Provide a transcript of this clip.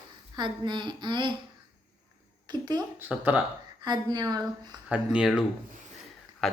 15 किती? 17. 17. 17.